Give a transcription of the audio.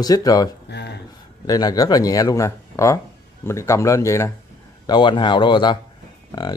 Xích rồi. Đây là rất là nhẹ luôn nè. Đó, mình cầm lên vậy nè. Đâu anh Hào đâu rồi ta?